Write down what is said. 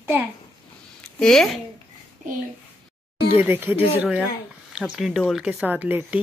ए ये देखे जिस रोया अपनी डोल के साथ लेटी।